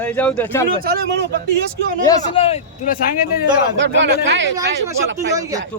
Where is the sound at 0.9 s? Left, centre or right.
Right.